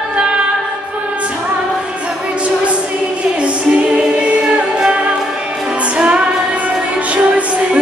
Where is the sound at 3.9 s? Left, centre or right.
Right.